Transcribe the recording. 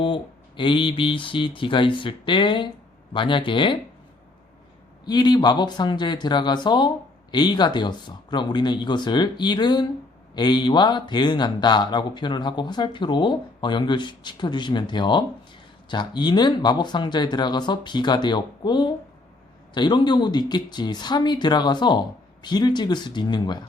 A, B, C, D가 있을 때 만약에 1이 마법 상자에 들어가서 A가 되었어. 그럼 우리는 이것을 1은 A와 대응한다 라고 표현을 하고 화살표로 연결시켜 주시면 돼요. 자, 2는 마법 상자에 들어가서 B가 되었고, 자, 이런 경우도 있겠지. 3이 들어가서 B를 찍을 수도 있는 거야.